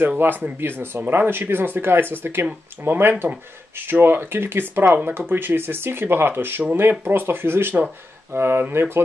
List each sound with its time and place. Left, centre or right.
0.2 s speech: right